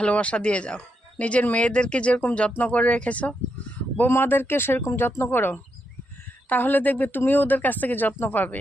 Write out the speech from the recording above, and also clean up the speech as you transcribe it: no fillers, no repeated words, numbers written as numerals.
ভালোবাসা দিয়ে যাও। নিজের মেয়েদেরকে যেরকম যত্ন করে রেখেছো, বৌমাদেরকে সেরকম যত্ন করো, তাহলে দেখবে তুমিও ওদের কাছ থেকে যত্ন পাবে।